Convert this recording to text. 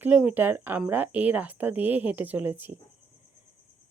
Kilometre আমরা এই রাস্তা দিয়ে হেঁটে চলেছি।